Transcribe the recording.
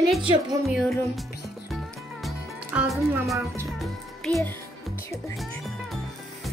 Hiç yapamıyorum. Ağzımla mı alacağım? 1, 2, 3.